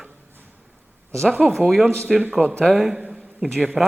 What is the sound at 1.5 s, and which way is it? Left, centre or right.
Speech, centre.